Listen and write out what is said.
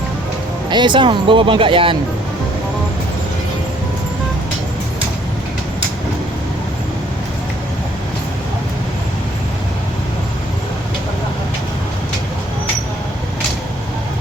Ay, isang bumabangga yan.